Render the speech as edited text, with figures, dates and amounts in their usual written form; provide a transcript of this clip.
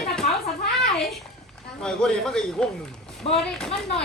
กระเป๋าสะพาย หน่อยกว่านี้มันก็อีกวงหนึ่ง บ่ได้มันหน่อย